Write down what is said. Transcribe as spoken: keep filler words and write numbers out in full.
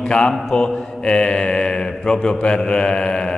Campo eh, proprio per